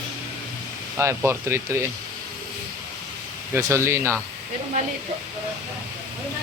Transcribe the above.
Ay, 433 eh. Gasolina. Pero mali ito.